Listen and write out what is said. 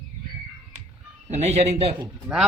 નહીં સેટિંગ થાય. ના.